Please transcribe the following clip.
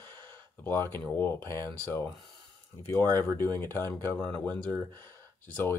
the block in your oil pan. So if you are ever doing a timing cover on a Windsor, just always